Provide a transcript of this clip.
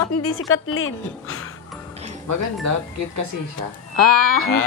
Hindi si Kathleen? Maganda, cute kasi siya. Ah.